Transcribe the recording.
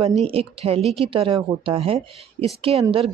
बनी एक थैली की तरह होता है। इसके अंदर।